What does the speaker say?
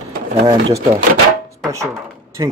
And then just a special tin.